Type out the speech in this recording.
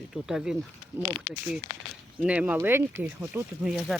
І тут він мох такий не маленький. Отут я зараз.